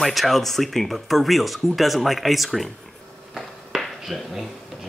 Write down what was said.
My child's sleeping, but for reals, who doesn't like ice cream? Gently.